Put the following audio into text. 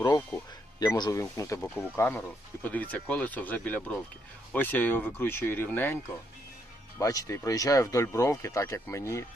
Бровку, я можу вімкнути бокову камеру і подивіться, колесо вже біля бровки. Ось я його викручую рівненько, бачите, і проїжджаю вдоль бровки, так як мені.